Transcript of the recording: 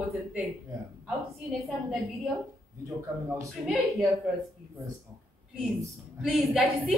Important thing. Yeah. I hope to see you next time with that video. Video coming out soon. Premiere it here first, please. First, okay. Please, please, guys, you see.